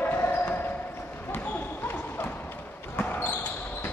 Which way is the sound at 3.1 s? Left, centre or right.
Left.